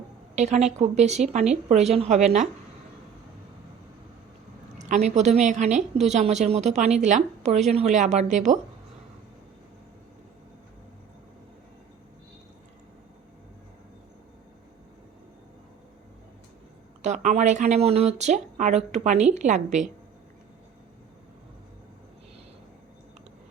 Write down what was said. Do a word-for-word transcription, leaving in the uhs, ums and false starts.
এখানে খুব বেশি পানির প্রয়োজন হবে না। আমি প্রথমে এখানে দু চামচের মতো পানি দিলাম, প্রয়োজন হলে আবার দেব। তো আমার এখানে মনে হচ্ছে আরও একটু পানি লাগবে।